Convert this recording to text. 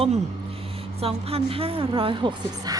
ม 2563